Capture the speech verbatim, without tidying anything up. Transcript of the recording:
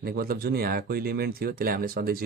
भनेको मतलब जुन यहाँको इलिमेन्ट थियो, त्यसलाई हामीले सधैँ।